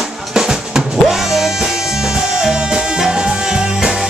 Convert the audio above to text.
One of these early mornings.